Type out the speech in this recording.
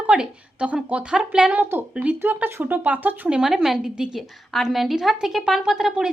করে। তখন কথার প্ল্যান মতো ঋতু একটা ছোট পাথর ছুঁড়ে মারে ম্যান্ডির দিকে, আর ম্যান্ডির হাত থেকে পান পাতাটা পড়ে।